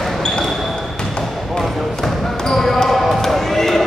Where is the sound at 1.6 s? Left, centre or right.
Centre.